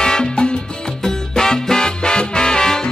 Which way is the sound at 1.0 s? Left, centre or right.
Centre.